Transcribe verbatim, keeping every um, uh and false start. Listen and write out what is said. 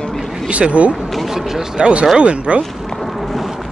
You said who? Who suggested? That was Erwin, bro.